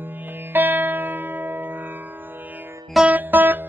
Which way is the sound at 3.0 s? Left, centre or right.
Right.